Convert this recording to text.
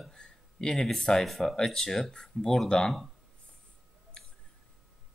Yeni bir sayfa açıp buradan.